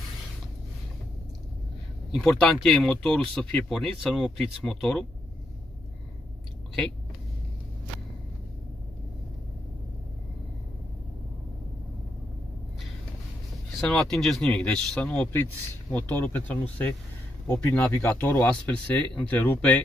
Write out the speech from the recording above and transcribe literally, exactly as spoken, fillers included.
Important e motorul să fie pornit, să nu opriți motorul. Ok? Și să nu atingeți nimic, deci să nu opriți motorul pentru a nu se opri navigatorul, astfel se întrerupe.